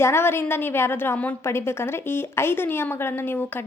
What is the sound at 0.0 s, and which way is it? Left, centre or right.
A woman's voice, left.